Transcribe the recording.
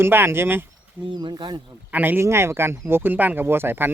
พื้นบ้านใช่ไหม มีเหมือนกันครับ อันไหนเลี้ยงง่ายกว่ากันวัวพื้นบ้านกับวัวสายพันธุ์?